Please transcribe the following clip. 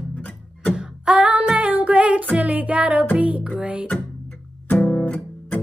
Wild man great till he gotta be great.